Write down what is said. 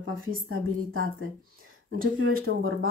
Va fi stabilitate. În ce privește un bărbat,